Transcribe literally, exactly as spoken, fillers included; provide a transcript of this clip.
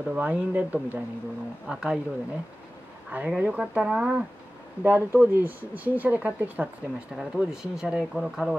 ワインレッドみたいな色の赤い色でね。あれが良かったな。で、あれ当時新車で買ってきたって言ってましたから、当時新車でこのカロー